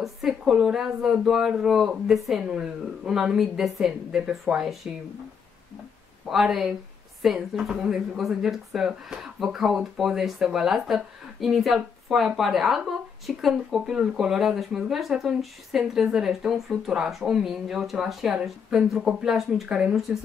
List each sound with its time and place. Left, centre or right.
0.0 s speech: centre
2.4 s a woman's voice: centre
4.9 s a woman's voice: centre
6.2 s speech: centre
19.7 s a woman's voice: centre